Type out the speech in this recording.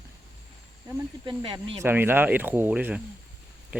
แล้วมันจะเป็นแบบนี้ สามีแล้วเอ็ดคูด้วยสิ